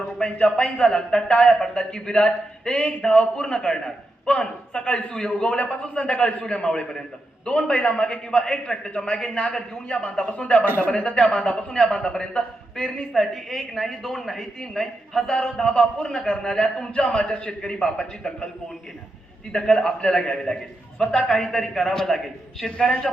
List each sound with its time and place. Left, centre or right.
0.2 s a man's voice: centre
10.2 s a man's voice: left
19.5 s a man's voice: centre